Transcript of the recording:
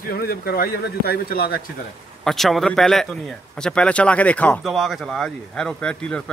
हमने जब करवाई, हमने जुताई में चला के अच्छी तरह। अच्छा, मतलब पहले तो नहीं है। अच्छा, पहले चला के देखा, दबा के चलाया जी, हैरो पे, टीलर पे।